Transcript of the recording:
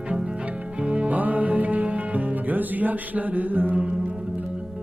Vay gözyaşlarım.